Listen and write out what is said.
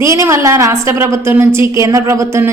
దీనివల్ల రాష్ట్ర ప్రభుత్వం నుంచి, కేంద్ర ప్రభుత్వం.